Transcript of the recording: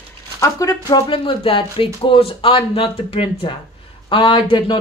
I've got a problem with that because I'm not the printer. I did not